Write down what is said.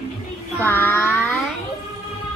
5.